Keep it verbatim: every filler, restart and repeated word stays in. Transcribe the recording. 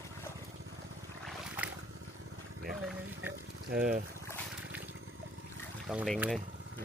เดี๋ยว เออ ต้องเล็งเลย